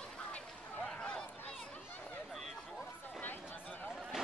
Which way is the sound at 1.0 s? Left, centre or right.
Centre.